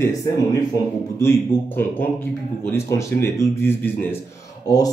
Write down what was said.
They send money from Obodo Oyibo come give people for this country say make they do this business, or.